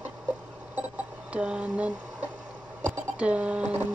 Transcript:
Dun, dun, dun.